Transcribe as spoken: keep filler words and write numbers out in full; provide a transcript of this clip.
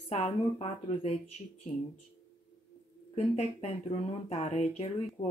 Psalmul patruzeci și cinci. Cântec pentru nunta regelui cu